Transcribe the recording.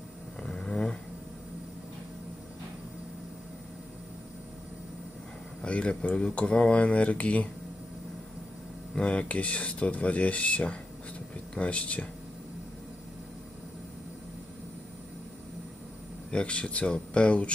Aha. A ile produkowała energii? No jakieś 120, 115. Jak się COP.